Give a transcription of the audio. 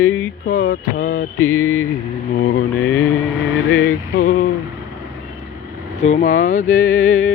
এই কথাটি মনে রেখো, তোমাদের।